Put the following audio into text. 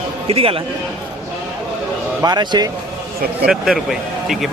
किती गेला? 1270 रुपये. ठीक आहे.